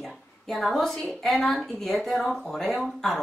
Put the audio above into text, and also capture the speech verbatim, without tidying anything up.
Για να δώσει έναν ιδιαίτερο ωραίο άρωμα.